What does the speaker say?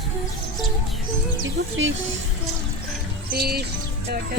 ఇదిగో fish, fish, turtle.